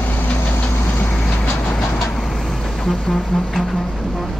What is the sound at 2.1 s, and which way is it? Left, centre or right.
Vehicle, centre.